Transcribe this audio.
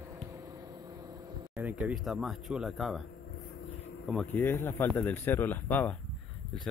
Miren qué vista más chula acaba. Como aquí es la falda del Cerro de las Pavas. El